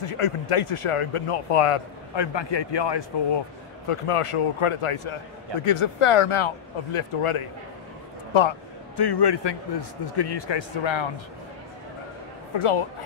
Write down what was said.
Essentially open data sharing, but not via open banking APIs for commercial credit data. That gives a fair amount of lift already. But do you really think there's good use cases around, for example,